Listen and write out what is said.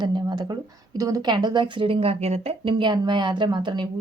ಧನ್ಯವಾದಗಳು. ಇದು ಒಂದು candle wax reading ಆಗಿರುತ್ತೆ. ನಿಮಗೆ ಅನ್ವಯ ಆದರೆ ಮಾತ್ರ ನೀವು.